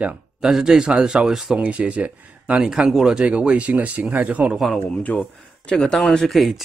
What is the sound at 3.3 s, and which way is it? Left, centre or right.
Speech, right.